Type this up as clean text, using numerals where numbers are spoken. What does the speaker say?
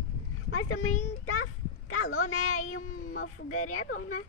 Mas também tá calor, né? Aí uma fogueirinha é bom, né?